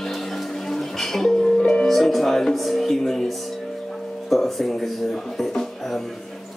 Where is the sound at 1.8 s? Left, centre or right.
Centre.